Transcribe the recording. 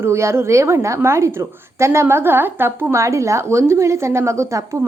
ಯಾರು ರೇವಣ್ಣ ಮಾಡಿದ್ರು. ತನ್ನ ಮಗ ತಪ್ಪು ಮಾಡಿಲ್ಲ, ಒಂದು ವೇಳೆ ತನ್ನ ಮಗು ತಪ್ಪು.